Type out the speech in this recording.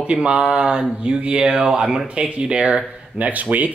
Pokemon, Yu-Gi-Oh! I'm going to take you there next week.